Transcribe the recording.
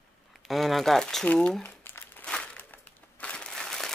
And I got two.